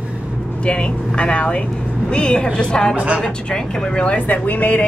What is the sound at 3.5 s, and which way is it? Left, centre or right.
Speech, centre.